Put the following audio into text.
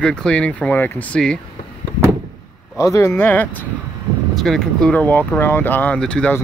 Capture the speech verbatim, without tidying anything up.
Good cleaning from what I can see. Other than that, it's gonna conclude our walk around on the two thousand.